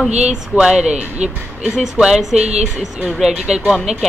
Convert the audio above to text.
ये स्क्वायर है, ये इस स्क्वायर से ये इस रेडिकल को हमने।